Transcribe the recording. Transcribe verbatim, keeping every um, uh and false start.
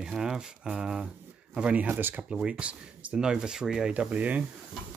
Have. Uh, I've only had this a couple of weeks. It's the Nova three A W.